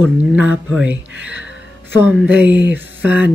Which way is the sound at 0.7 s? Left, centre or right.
Centre.